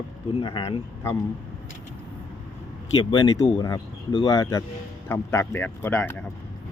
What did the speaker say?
ตุนอาหารทำ เก็บไว้ในตู้นะครับ หรือว่าจะทำตากแดดก็ได้นะครับ